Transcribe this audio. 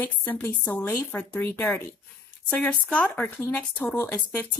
Simply Soleil for 3 dirty. So your Scott or Kleenex total is 15.